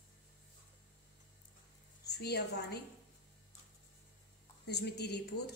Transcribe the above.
شوية vanille، نجم ديري بودر.